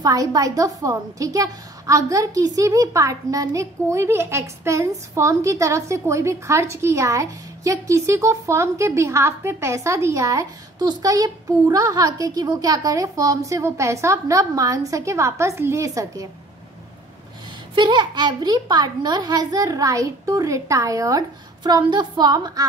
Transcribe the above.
By the firm. ठीक है, अगर किसी भी पार्टनर ने कोई भी एक्सपेंस फर्म की तरफ से कोई भी खर्च किया है या किसी को फर्म के बिहाफ पे पैसा दिया है तो उसका ये पूरा हक है कि वो क्या करे, फर्म से वो पैसा अपना मांग सके, वापस ले सके। फिर है every partner has a right to retired from the firm.